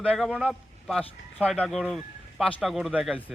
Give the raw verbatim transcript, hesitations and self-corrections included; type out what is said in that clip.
দেখাবো না, পাঁচ ছয়টা গরু পাঁচটা গরু দেখাইছে।